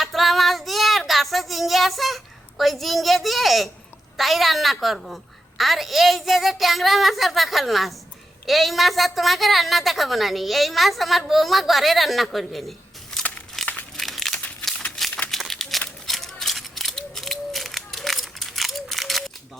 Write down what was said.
কাতলা মাছ দিয়ে আর গাছে ঝিঙ্গে আছে, ওই ঝিঙ্গে দিয়ে তাই রান্না করব। আর এই যে যে ট্যাংরা মাছ আর পাখাল মাছ, এই মাছ আর তোমাকে রান্না দেখাবো না নি। এই মাছ আমার বৌমা ঘরে রান্না করবে না।